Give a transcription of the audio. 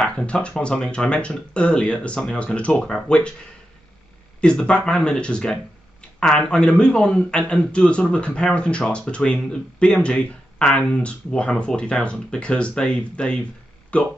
Back and touch upon something which I mentioned earlier as something I was going to talk about, which is the Batman miniatures game. And I'm going to move on and do a sort of a compare and contrast between BMG and Warhammer 40,000, because they've got